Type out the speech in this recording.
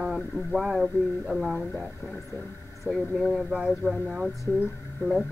Why are we allowing that, Cancer? So you're being advised right now to let